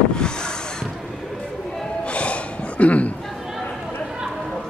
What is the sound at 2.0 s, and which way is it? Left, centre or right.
Gasp, left.